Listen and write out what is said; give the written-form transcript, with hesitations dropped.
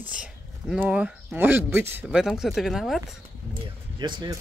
Но, может быть, в этом кто-то виноват? Нет. Если